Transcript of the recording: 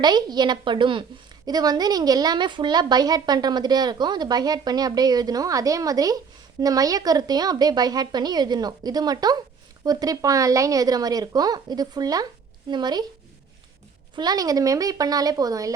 எனப்படும். இது வந்து நீங்கள் எல்லாமே ஃபுல்லாக பைஹேட் பண்ணுற மாதிரி தான் இருக்கும். இது பைஹேட் பண்ணி அப்படியே எழுதணும். அதே மாதிரி இந்த மைய கருத்தையும் அப்படியே பைஹேட் பண்ணி எழுதணும். இது மட்டும் ஒரு 3 லைன் எழுதுகிற மாதிரி இருக்கும். இது ஃபுல்லாக இந்த மாதிரி ஃபுல்லாக நீங்கள் இதை மெமரி பண்ணாலே போதும்.